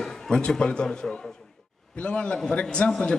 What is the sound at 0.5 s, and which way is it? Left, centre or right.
Speech, centre.